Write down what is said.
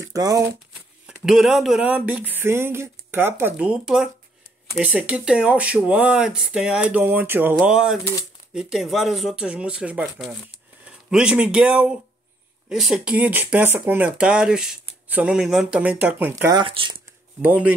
Musicão. Duran Duran, Big Thing, capa dupla. Esse aqui tem All She Wants, tem I Don't Want Your Love e tem várias outras músicas bacanas. Luis Miguel, esse aqui dispensa comentários. Se eu não me engano, também está com encarte. Bom do